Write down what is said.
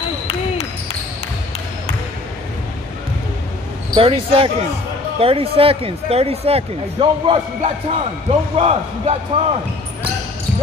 30 seconds. 30 seconds. 30 seconds. Hey, don't rush. You got time. Don't rush. You got time.